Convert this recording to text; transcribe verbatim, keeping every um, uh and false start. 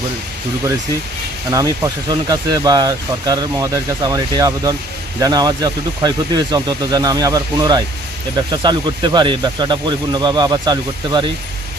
শুরু করেছি। কারণ আমি প্রশাসনের কাছে বা সরকারের মহোদয়ের কাছে আমার এটাই আবেদন, যেন আমার যতটুকু ক্ষয়ক্ষতি হয়েছে অন্তত যেন আমি আবার পুনরায় এই ব্যবসা চালু করতে পারি, ব্যবসাটা পরিপূর্ণভাবে আবার চালু করতে পারি।